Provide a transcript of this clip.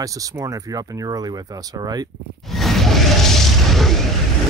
This morning if you're up and you're early with us, all right?